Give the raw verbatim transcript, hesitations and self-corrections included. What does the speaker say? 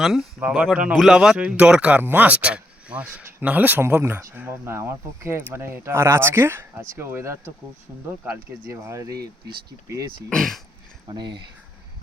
বাবার বাবার টান বুলাওয়া অবশ্যই দরকার, মাস্ট, মাস্ট, না হলে সম্ভব না। সম্ভব না আমার পক্ষে, মানে এটা। আর আজকে? আজকে ওয়েদার তো খুব সুন্দর। কালকে যে ভারী বৃষ্টি পেয়েছি, মানে।